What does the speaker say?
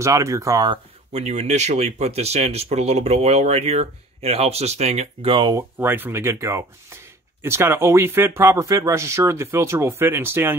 Out of your car when you initially put this in, just put a little bit of oil right here, and it helps this thing go right from the get-go. It's got an OE fit, proper fit. Rest assured the filter will fit and stay on.